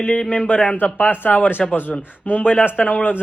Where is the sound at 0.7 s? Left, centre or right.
Left.